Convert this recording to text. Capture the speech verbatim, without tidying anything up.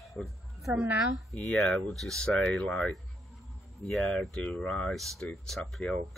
Would- From now? Yeah, would you say like, yeah, do rice, do tapioca?